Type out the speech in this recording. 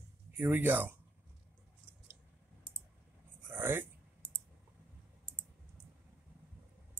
Here we go. All right.